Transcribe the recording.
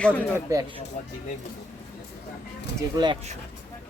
গজে থাকবে 100, যেগুলো 100।